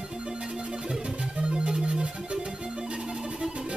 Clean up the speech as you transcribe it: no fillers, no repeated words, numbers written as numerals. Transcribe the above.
(no speech)